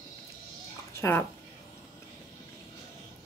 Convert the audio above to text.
Sarap.